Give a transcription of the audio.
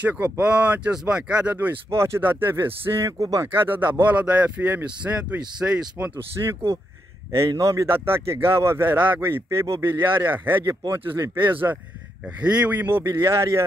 Chico Pontes, bancada do esporte da TV5, bancada da bola da FM 106.5, em nome da Takigawa, Verágua, IP Imobiliária, Red Pontes Limpeza, Rio Imobiliária,